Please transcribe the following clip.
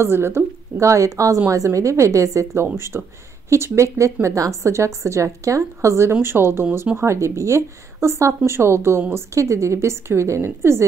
Hazırladım. Gayet az malzemeli ve lezzetli olmuştu. Hiç bekletmeden sıcak sıcakken hazırlamış olduğumuz muhallebiyi ıslatmış olduğumuz kedi dili bisküvilerinin üzerine.